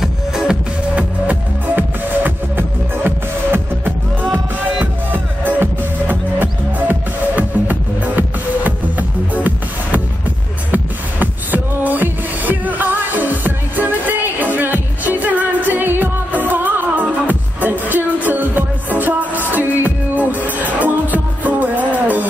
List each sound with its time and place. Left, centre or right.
0.0 s music: centre